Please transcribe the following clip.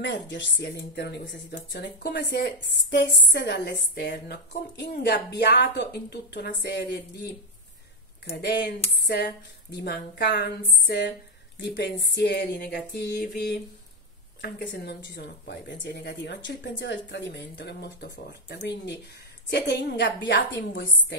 Immergersi all'interno di questa situazione, è come se stesse dall'esterno, ingabbiato in tutta una serie di credenze, di mancanze, di pensieri negativi, anche se non ci sono qua i pensieri negativi, ma c'è il pensiero del tradimento che è molto forte, quindi siete ingabbiati in voi stessi.